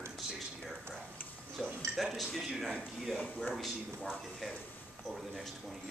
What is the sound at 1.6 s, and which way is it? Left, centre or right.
Speech, centre.